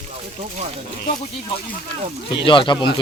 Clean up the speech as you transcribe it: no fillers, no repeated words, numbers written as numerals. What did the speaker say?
สุดยอดครับผม.